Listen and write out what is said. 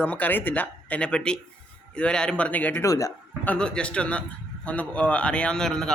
നമുക്കറിയത്തില്ല അതിനെപ്പറ്റി, ഇതുവരെ ആരും പറഞ്ഞ് കേട്ടിട്ടുമില്ല. ഒന്ന് ജസ്റ്റ് ഒന്ന് അറിയാവുന്നവരൊന്ന്.